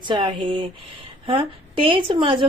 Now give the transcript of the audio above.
आहे. हा, तेच माझं.